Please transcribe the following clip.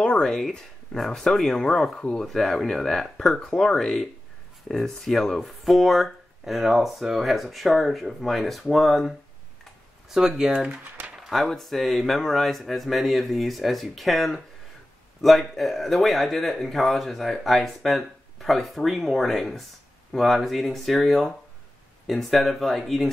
Chlorate, now sodium, we're all cool with that, we know that. Perchlorate is ClO4, and it also has a charge of -1. So again, I would say memorize as many of these as you can. Like, the way I did it in college is I spent probably 3 mornings while I was eating cereal. Instead of like eating